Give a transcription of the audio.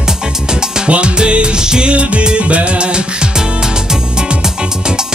One day she'll be back.